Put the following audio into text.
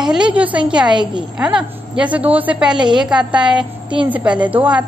पहले जो संख्या आएगी, है ना, जैसे 2 से पहले 1 आता है, 3 से पहले 2 आता।